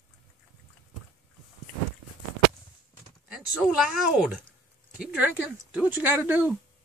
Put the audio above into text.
And so loud. Keep drinking. Do what you got to do.